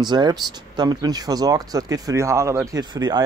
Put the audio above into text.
Selbst. Damit bin ich versorgt. Das geht für die Haare, das geht für die Eier.